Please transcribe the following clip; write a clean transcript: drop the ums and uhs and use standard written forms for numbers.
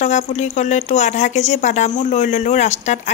টকা বুলি ক'লে, তো আধা কেজি বাদামো লৈ ল'লোঁ ৰাস্তাত।